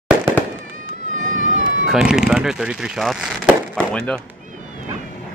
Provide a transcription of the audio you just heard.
Country Thunder, 33 shots by window.